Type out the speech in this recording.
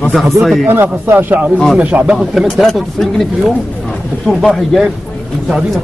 حضرتك أنا أخصائي اشعه، رئيس قسم اشعه، باخد 93 جنيه في اليوم. الدكتور ضاحي جايب مساعدين.